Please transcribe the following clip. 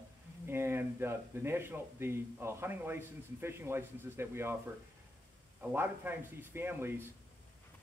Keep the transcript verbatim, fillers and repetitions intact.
And uh, the national, the uh, hunting license and fishing licenses that we offer, a lot of times these families